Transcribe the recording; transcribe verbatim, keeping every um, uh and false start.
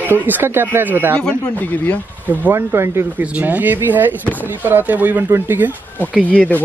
तो इसका क्या प्राइस बताया आपने? ये वन ट्वेंटी के भैया। ये one twenty rupees में है। जी ये भी है, इसमें स्लीपर आते हैं वही वन ट्वेंटी के। ओके ये देखो।